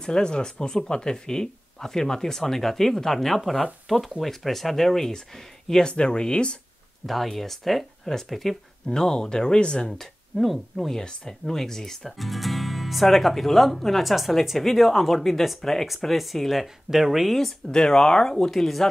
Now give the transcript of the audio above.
Bineînțeles, răspunsul poate fi afirmativ sau negativ, dar neapărat tot cu expresia there is. Yes, there is, da, este, respectiv no, there isn't, nu, nu este, nu există. Să recapitulăm, în această lecție video am vorbit despre expresiile there is, there are, utilizate.